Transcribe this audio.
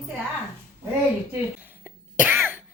ಏ ಇಷ್ಟು.